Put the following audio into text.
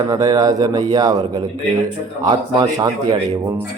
நடராஜன் ஐயா அவர்களுக்கு ஆத்மா சாந்தி அடையவும்.